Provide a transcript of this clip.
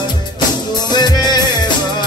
तू मेरे।